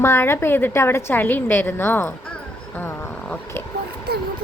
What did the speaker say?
മഴ പെയ്തിട്ട് അവിടെ ചളി ഉണ്ടായിരുന്നോ? ആ, ഓക്കെ.